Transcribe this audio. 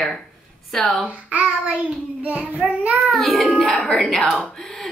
So you never know. You never know.